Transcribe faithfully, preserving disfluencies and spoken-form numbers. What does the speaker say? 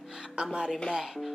I'm mighty mad.